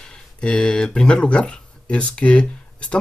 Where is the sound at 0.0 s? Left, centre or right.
Centre.